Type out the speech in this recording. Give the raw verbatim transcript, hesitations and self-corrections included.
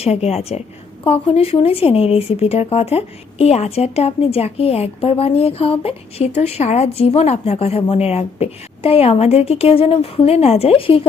শাকের আচার। কখনো শুনেছেন এই রেসিপিটার কথা? এই আচারটা আপনি যাকে একবার বানিয়ে খাওয়াবেন, সে তো সারা জীবন আপনার কথা মনে রাখবে। তাই আমাদেরকে কেউ যেন ভুলে না যায়, সেই।